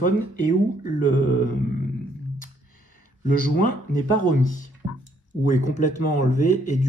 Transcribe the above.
Et où le joint n'est pas remis, ou est complètement enlevé et du